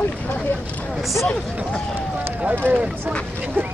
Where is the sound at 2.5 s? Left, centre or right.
Right.